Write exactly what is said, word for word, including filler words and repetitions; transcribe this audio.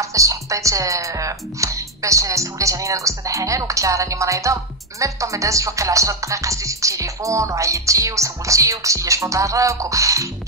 فاش حطيت، باش سولات علينا الأستاذة حنان وقلت لها راني مريضه، même pas ما دازت واقيلا عشرة دقائق هزيتي التليفون وعيطتي وسولتي وقلتي لي شنو ضرك.